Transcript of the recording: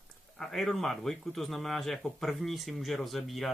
A Aaron má dvojku, to znamená, že jako první si může rozebírat.